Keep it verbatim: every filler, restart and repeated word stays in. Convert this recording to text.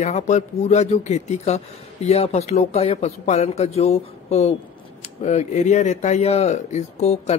यहाँ पर पूरा जो खेती का या फसलों का या पशुपालन का जो एरिया रहता है या इसको कर।